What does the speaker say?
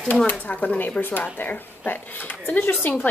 Didn't want to talk when the neighbors were out there, but it's an interesting place.